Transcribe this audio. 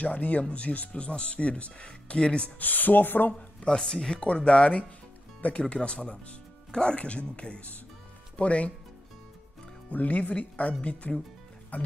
Desejaríamos isso para os nossos filhos, que eles sofram para se recordarem daquilo que nós falamos. Claro que a gente não quer isso. Porém, o livre-arbítrio, a